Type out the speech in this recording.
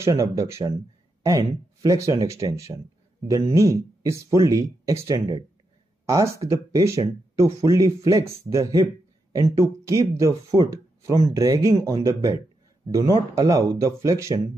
Abduction and flexion extension. The knee is fully extended. Ask the patient to fully flex the hip and to keep the foot from dragging on the bed. Do not allow the flexion.